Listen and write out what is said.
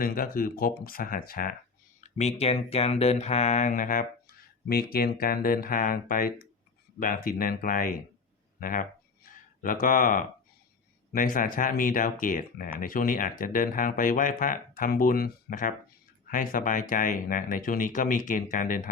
หนึ่งก็คือภพสหัชชะ มีเกณฑ์การเดินทางนะครับ มีเกณฑ์การเดินทางไป ต่างถิ่นแดนไกล นะครับ แล้วก็ ในสหัชชะมีดาวเกตนะในช่วงนี้อาจจะเดินทางไปไหว้พระทำบุญนะครับ ให้สบายใจนะในช่วงนี้ก็มีเกณฑ์การเดินทาง